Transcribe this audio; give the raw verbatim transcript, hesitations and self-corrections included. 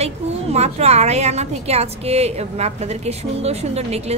মাত্র আড়াই আনা থেকে আজকে আপনাদেরকে সুন্দর সুন্দর নেকলেস।